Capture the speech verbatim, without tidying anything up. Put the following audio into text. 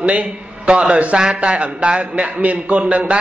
នេះក៏ដោយសារតែអណ្ដើកអ្នកមានគុណនឹងដែរ។